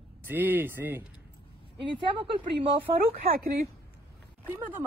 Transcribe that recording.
Sì, sì. Iniziamo col primo, Farouk Hakri. Prima domanda.